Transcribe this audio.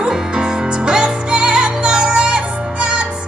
Twisting the wrist that's